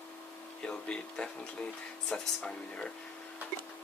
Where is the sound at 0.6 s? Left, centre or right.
Centre.